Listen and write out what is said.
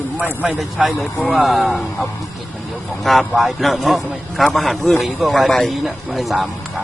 ไม่ได้ใช้เลยเพราะว่าเอาภูเก็ตอย่างเดียวของ ครับ วายพีเนาะ ครับอาหารพืช ปุ๋ยก็วาย ทางใบ พีเนี่ยไอสาม